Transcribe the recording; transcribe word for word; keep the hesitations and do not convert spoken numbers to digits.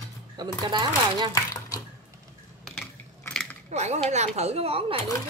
Rồi mình cho đá vào nha. Các bạn có thể làm thử cái món này đi.